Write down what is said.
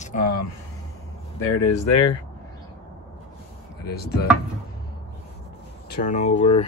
There it is there. That is the turnover.